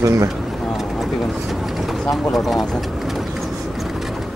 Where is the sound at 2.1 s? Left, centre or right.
Centre.